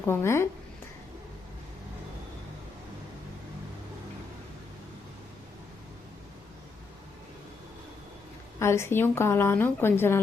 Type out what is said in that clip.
அரிசியும் காளானும் கொஞ்சம்.